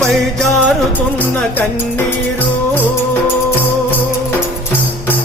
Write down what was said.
పై జారుతున్న కన్నీరు.